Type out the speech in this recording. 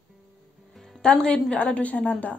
Dann reden wir alle durcheinander.